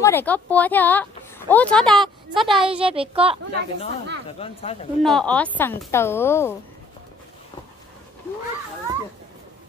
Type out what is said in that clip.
Muab daim koj pua thiab os. Ub, txhob da, txhob da ze pem ko. Lub no ob xeem tawm.